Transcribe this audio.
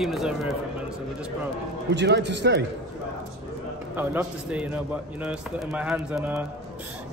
Team deserve everything, man. So we're just proud. Would you like to stay? I would love to stay, but it's not in my hands, and.